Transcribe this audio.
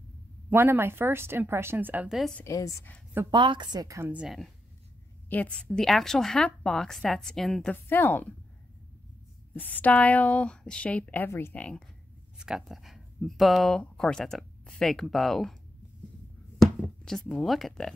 One of my first impressions of this is the box it comes in. It's the actual hat box that's in the film. The style, the shape, everything. It's got the bow. Of course, that's a fake bow. Just look at this.